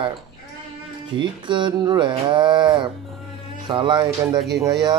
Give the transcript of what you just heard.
Chicken wrap. Salaikan daging ayam.